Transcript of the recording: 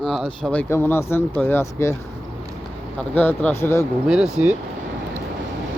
সবাই কেমন আছেন? তো আজকে কালকে রাত্রে আসলে ঘুমিয়ে রয়েছি।